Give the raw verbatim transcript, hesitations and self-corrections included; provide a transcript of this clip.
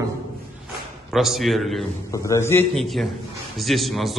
Просверливаем подрозетники. Здесь у нас